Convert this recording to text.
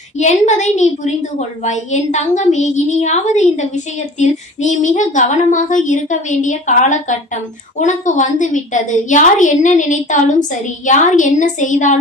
என்பதை நீ புரிந்து கொள்வாய். என் தங்கமே, இனியாவது இந்த விஷயத்தில் நீ மிக கவனமாக இருக்க வேண்டிய காலகட்டம் உனக்கு வந்துவிட்டது. யார் என்ன நினைத்தாலும் சரி, யார் என்ன செய்தாலும்.